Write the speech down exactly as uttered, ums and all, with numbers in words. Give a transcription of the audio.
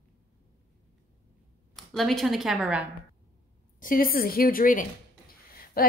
Let me turn the camera around. See, this is a huge reading. But I